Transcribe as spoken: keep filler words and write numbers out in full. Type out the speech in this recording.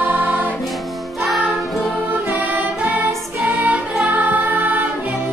Tam ku nebeské bráně.